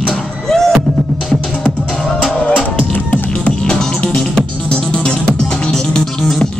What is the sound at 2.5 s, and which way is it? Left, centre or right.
Music, left.